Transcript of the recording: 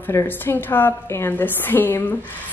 Outfitters tank top and the same